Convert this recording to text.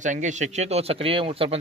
चाहेंगे शिक्षित और सक्रिय सरपंच।